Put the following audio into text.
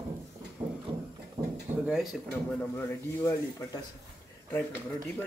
So guys, இப்போ நம்ம நம்மளோட தீபாவளி பட்டாசு ட்ரை பண்ண போகிறோம். தீபாவளி.